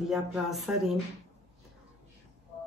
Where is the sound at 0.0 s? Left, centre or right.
Centre.